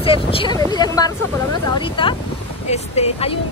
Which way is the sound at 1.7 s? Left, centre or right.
Centre.